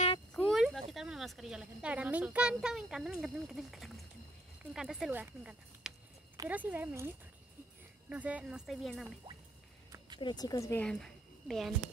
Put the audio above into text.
Cool. Voy a quitarme la mascarilla, la gente. La verdad, me encanta, me encanta, me encanta, me encanta, me encanta, me encanta. Me encanta este lugar, me encanta. Espero sí verme, ¿eh? Porque no sé, no estoy viéndome. Pero chicos, vean, vean.